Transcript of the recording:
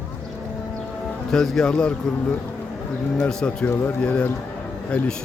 Tezgahlar kurulu, ürünler satıyorlar. Yerel el işi.